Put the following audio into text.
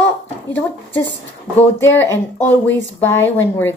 You don't just go there and always buy when we're